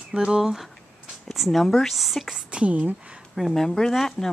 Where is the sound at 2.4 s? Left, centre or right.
Right.